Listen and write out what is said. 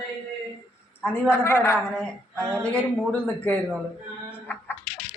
നീ വന്നപ്പോ അങ്ങനെ അല്ലെങ്കിൽ ഒരു മൂഡിൽ നിൽക്കുകയായിരുന്നു അവള്.